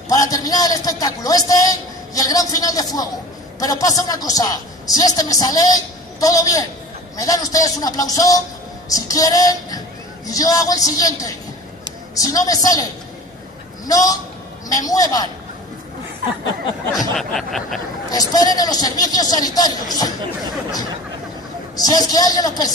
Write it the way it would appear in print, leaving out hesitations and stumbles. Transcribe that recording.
Para terminar el espectáculo, este y el gran final de fuego. Pero pasa una cosa, si este me sale, todo bien. Me dan ustedes un aplauso, si quieren, y yo hago el siguiente. Si no me sale, no me muevan. Esperen a los servicios sanitarios. Si es que alguien lo pensó.